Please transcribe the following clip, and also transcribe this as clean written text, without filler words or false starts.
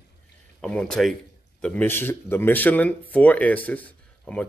I'm going to take the Michelin 4S's. I'm going to